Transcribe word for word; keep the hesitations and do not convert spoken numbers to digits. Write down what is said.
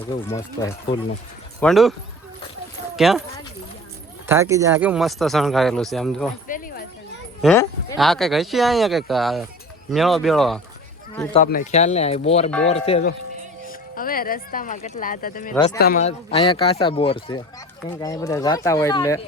કેવું મસ્ત છે ફૂલનું. વંડુ ક્યાં થાકી જાય? કેવું મસ્ત શણગારેલું છે આમ જો. હે, આ કંઈક હશે અહીંયા, કંઈક આ મેળો બેળો, એ તો આપને ખ્યાલ નહીં. આ બોર બોર છે જો. હવે રસ્તામાં કેટલા હતા તમે? રસ્તામાં અહીંયા કાસા બોર છે, કેમ કે અહીંયા બધા જાતા હોય એટલે.